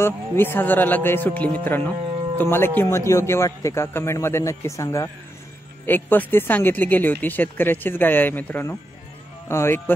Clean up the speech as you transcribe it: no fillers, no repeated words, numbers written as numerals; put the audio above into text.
20,000ला गाय सुटली मित्रांनो. तुम्हाला किंमत योग्य वाटते का? कमेंटमध्ये नक्की सांगा. 1.35 सांगितली गेली होती. शेतकऱ्याचीच गाय आहे मित्रांनो. एक.